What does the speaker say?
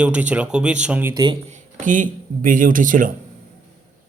উঠেছিল? কবির সঙ্গীতে কি বেজে উঠেছিল?